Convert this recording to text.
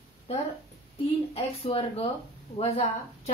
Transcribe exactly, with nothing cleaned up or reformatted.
तर तीन एक्स वर्ग वजा.